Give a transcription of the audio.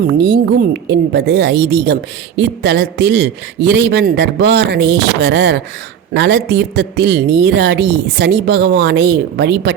நீங்கும் என்பது ஐதீகம். இத்தலத்தில் இறைவன் தர்பாரண்யேஸ்வரர் நல தீர்த்தத்தில் நீராடி சனி பகவானை.